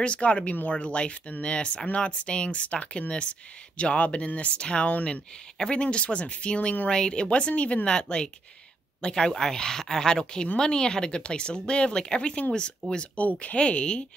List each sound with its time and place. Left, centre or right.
0.0 s speech: left